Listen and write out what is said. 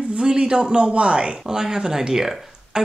Really don't know why. Well, I have an idea. I